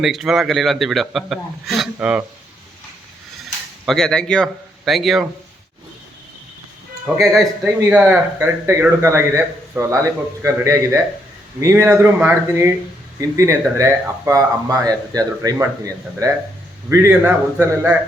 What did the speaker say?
Next ಬಲ ಕಲಿಲ್ಲ ಅಂತ ಬಿಡು. ಹಾಂ, okay, thank you, thank you. Okay guys, time ಈಗ ಕರೆಕ್ಟಾಗಿ 2:15 ಆಗಿದೆ. So lollipop chicken ready ಆಗಿದೆ. ನೀವೇನಾದರೂ ಮಾಡ್ತೀನಿ ತಿಂತೀನಿ ಅಂತಂದರೆ, ಅಪ್ಪ ಅಮ್ಮ ಯಾರ ಜೊತೆ ಆದರೂ ಟ್ರೈ ಮಾಡ್ತೀನಿ ಅಂತಂದರೆ, ವಿಡಿಯೋನ ಒಂದ್ಸಲ.